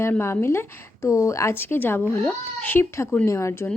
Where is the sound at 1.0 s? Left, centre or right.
Left.